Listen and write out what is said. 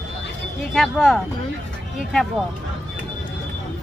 কি খাবো? কি খাবো?